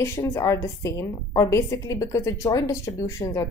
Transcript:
Are the same, or basically because the joint distributions are